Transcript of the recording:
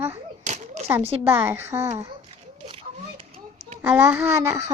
30 บาทค่ะ อันละ5นะคะ